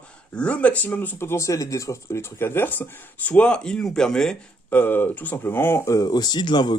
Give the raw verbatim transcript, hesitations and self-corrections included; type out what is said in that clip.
le maximum de son potentiel et de détruire les trucs adverses, soit il nous permet euh, tout simplement euh, aussi de l'invoquer.